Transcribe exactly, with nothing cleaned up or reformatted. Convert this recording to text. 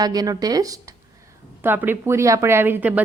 લાગે એનો ટેસ્ટ. તો આપણી પૂરી આપણે આવી રીતે.